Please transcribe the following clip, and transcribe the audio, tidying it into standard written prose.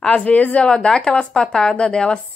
Às vezes ela dá aquelas patadas dela.